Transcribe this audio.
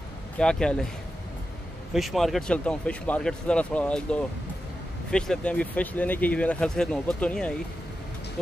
क्या ख्याल है? फ़िश मार्केट चलता हूँ, फ़िश मार्केट से ज़रा थोड़ा एक दो फ़िश लेते हैं। अभी फ़िश लेने की मेरे ख्याल से नौबत तो नहीं आएगी।